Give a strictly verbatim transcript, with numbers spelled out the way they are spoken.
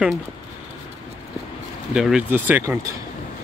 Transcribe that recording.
There is the second.